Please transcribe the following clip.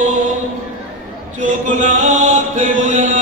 Chocolate voy a